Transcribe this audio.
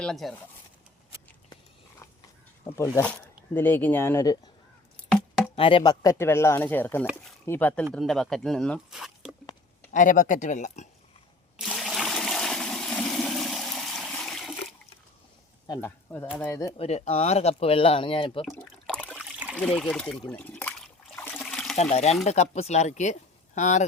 വെള്ളം ചേർക്കാം. അപ്പോൾ ഇതാ ഇതിലേക്ക് ഞാനൊരു അര ബക്കറ്റ് വെള്ളമാണ് ചേർക്കുന്നത്. ഈ 10 ലിറ്ററിന്റെ ബക്കറ്റിൽ നിന്നും അര ബക്കറ്റ് വെള്ളം കണ്ട, അതായത് ഒരു 6 കപ്പ് വെള്ളമാണ് ഞാനിപ്പോൾ ഇതിലേക്ക് എടുത്തിരിക്കുന്നത്. കണ്ട, 2 കപ്പ് സ്ലറിക്ക് 6.